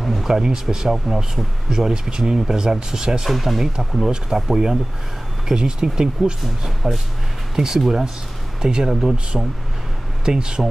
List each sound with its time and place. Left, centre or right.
0.0 s a sound: centre
0.3 s speech: centre
3.3 s speech: centre
6.6 s speech: centre
7.5 s speech: centre